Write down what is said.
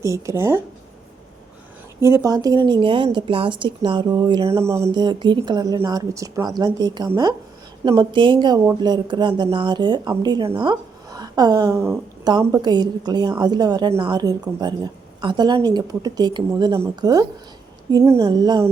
தேய்க்கிறேன். இது பார்த்திங்கன்னா நீங்கள் இந்த பிளாஸ்டிக் நாரோ இல்லைன்னா நம்ம வந்து க்ரீன் கலரில் நார் வச்சுருப்போம், அதெல்லாம் தேய்க்காம நம்ம தேங்காய் ஓட்டில் இருக்கிற அந்த நார், அப்படி இல்லைன்னா தாம்பு கயிறு இருக்கு இல்லையா, அதில் வர நார் இருக்கும் பாருங்கள், அதெல்லாம் நீங்கள் போட்டு தேய்க்கும் போது நமக்கு இன்னும் நல்லா.